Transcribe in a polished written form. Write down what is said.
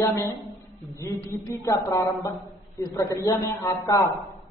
में जीटीपी का प्रारंभ, इस प्रक्रिया में आपका।